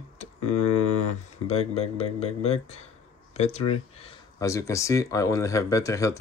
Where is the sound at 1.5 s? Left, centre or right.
Left.